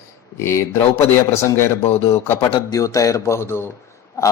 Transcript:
ಈ ದ್ರೌಪದಿಯ ಪ್ರಸಂಗ ಇರಬಹುದು, ಕಪಟದ್ಯೂತ ಇರಬಹುದು.